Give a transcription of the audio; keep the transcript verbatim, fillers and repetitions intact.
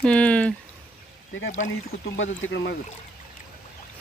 हम्म. ते काय पाणी इतकं तुंबत तिकडे माग.